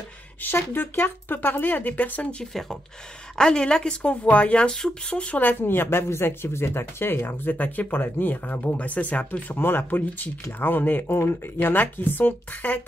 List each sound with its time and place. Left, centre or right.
0.4 s speech: left
3.3 s speech: centre